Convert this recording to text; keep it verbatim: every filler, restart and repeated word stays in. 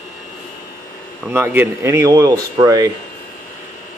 I'm not getting any oil spray.